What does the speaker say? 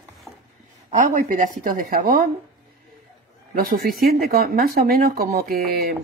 Agua y pedacitos de jabón. Lo suficiente, más o menos como que